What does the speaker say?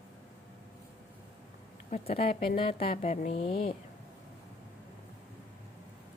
ก็จะได้เป็นหน้าตาแบบนี้